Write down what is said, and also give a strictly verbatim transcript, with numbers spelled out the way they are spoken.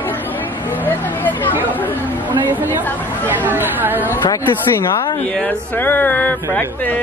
Practicing, huh? Yes, sir. Practice.